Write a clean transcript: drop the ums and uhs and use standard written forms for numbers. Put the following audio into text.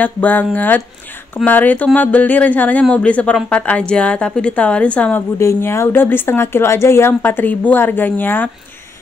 Banget. Kemarin itu mah beli rencananya mau beli seperempat aja, tapi ditawarin sama budenya, udah beli setengah kilo aja ya, 4.000 harganya.